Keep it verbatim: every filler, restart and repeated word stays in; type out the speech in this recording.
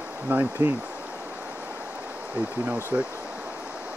nineteenth, eighteen oh six.